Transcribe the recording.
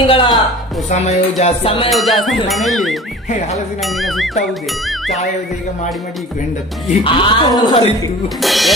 ತಿಂಗಳ ಸಮಯವು ಜಾಸ್ತಿ. ಸಮಯವು ಜಾಸ್ತಿ. ಮನೆಯಲ್ಲಿ ಹಲಸಿನ ಹಣ್ಣಿನ ಸುತ್ತ ಹೌದೇ ಚಾಯ ಈಗ ಮಾಡಿ ಮಾಡಿ ಹೆಂಡತಿ.